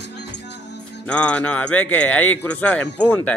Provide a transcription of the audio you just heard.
No, no, ve que ahí cruzó en punta.